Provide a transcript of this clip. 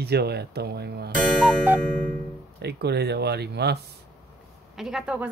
以上やと思います。はい、これで終わります。ありがとうございます。